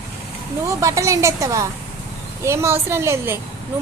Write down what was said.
నువ్వు బట్టలు ఎండేస్తావా? ఏం అవసరం లేదులే. నువ్వు.